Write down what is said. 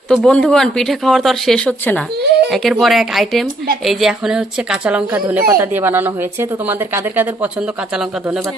তো বন্ধুগণ, পিঠে খাওয়ার তো আর শেষ হচ্ছে না, একের পর এক আইটেম। এই যে এখন হচ্ছে কাঁচা লঙ্কা ধনেপাতা দিয়ে বানানো হয়েছে। তো তোমাদের কাদের কাদের পছন্দ কাঁচা লঙ্কা ধনেপাতা?